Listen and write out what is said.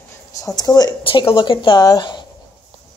So let's go take a look at the